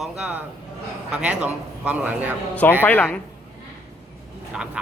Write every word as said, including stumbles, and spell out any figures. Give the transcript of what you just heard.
ผมก็มาแพ้สองความหลังเนี่ยครับ สองไฟต์หลัง สาม